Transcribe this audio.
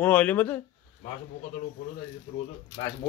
10 oylikmidi? Mana shu bu qadar pulida deb turuvdi. Mana shu.